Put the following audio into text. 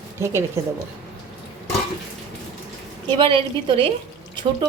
ঢেকে রেখে দেবো। এবার এর ভিতরে ছোট